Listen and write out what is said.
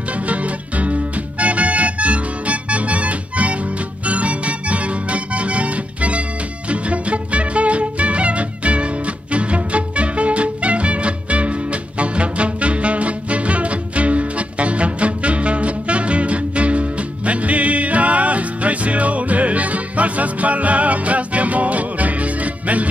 Mentiras, traiciones, falsas palabras de amores.